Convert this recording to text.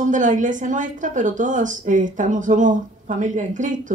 De la iglesia nuestra, pero todas somos familia en Cristo.